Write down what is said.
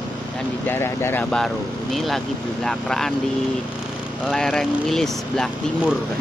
Dan di daerah-daerah baru. Ini lagi belakraan di lereng Wilis sebelah timur.